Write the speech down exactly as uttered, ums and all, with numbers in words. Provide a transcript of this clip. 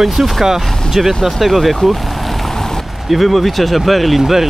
Końcówka dziewiętnastego wieku. I wy mówicie, że Berlin, Berlin.